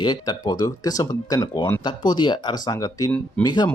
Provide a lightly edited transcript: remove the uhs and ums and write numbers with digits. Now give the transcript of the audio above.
தற்போது தேசபந்து தென்னகோன் தற்போதைய அரசாங்கத்தின் மிக